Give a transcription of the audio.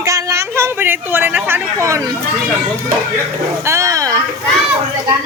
การล้างห้องไปในตัวเลยนะคะทุกคน เออ